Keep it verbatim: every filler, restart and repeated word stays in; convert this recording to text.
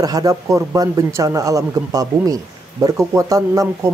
Terhadap korban bencana alam gempa bumi berkekuatan enam.